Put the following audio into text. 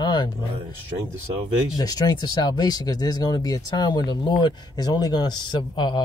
Times, man. Right. Strength of salvation. The strength of salvation, because there's going to be a time when the Lord is only going to